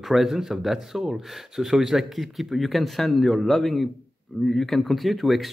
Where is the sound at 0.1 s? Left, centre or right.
Centre.